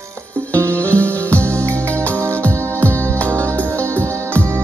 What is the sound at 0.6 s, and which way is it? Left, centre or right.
Music, left.